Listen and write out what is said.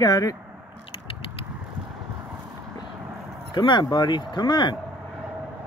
Got it. Come on, buddy. Come on.